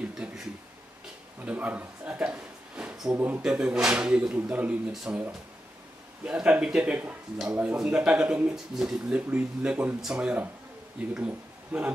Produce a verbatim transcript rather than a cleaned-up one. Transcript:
Teppi fii ma dem ardo. Sa arcade. Foofu ba mu teppee ko laa yéegatul dara luy métti sama yaram. Bi arcade bi teppee ko. Wallaay. Foofu nga tàggatoo ak métti. Métti lépp luy nekkoon sama yaram yëgatuma ko. Maanaam.